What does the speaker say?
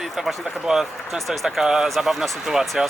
I to właśnie taka była, często jest taka zabawna sytuacja.